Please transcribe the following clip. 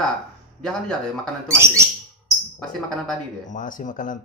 Biarkan aja deh makanan itu masih. Masih makanan tadi dia. Masih makanan.